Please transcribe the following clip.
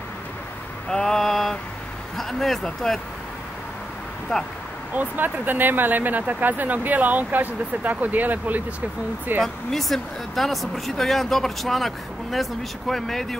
Ne znam, to je tak. On smatra da nema elemenata kaznenog djela, on kaže da se tako dijele političke funkcije. Pa mislim, danas sam pročitao jedan dobar članak u ne znam više kojem mediju.